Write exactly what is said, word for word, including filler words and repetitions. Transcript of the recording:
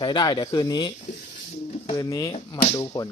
ช้ได้เดี๋ยวคืนนี้ คืนนี้มาดูผล